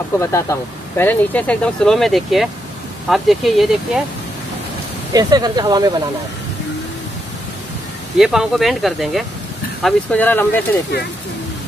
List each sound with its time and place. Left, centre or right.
0.2 s speech: centre
5.1 s speech: centre
8.2 s speech: centre